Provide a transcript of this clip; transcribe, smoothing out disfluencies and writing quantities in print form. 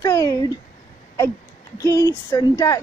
Food, geese and ducks.